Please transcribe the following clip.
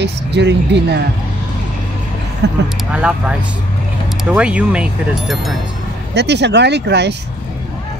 During dinner. I love rice. The way you make it is different. That is a garlic rice.